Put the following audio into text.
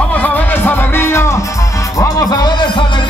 Vamos a ver esa alegría. Vamos a ver esa alegría.